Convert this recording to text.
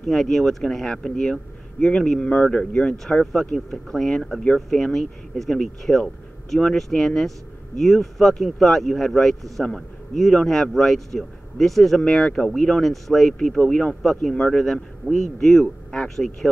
Idea what's going to happen to you? You're going to be murdered. Your entire fucking clan of your family is going to be killed. Do you understand this? You fucking thought you had rights to someone. You don't have rights to. This is America. We don't enslave people. We don't fucking murder them. We do actually kill.